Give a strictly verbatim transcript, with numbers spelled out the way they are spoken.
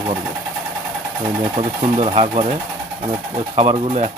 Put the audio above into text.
করবে। কত সুন্দর হা করে, মানে ওই খাবারগুলো।